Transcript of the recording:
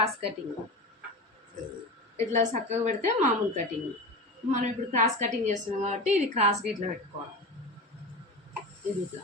Cross cutting ఇట్లా చక్కగా పెడితే మామూలు కటింగ్. మనం ఇప్పుడు క్రాస్ కటింగ్ చేస్తున్నాం కాబట్టి ఇది క్రాస్గా ఇట్లా పెట్టుకోవాలి. ఇది ఇట్లా.